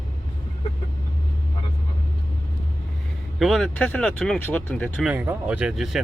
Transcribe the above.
알아서 가라. 요번에 테슬라 두 명 죽었던데, 두 명인가? 어제 뉴스에.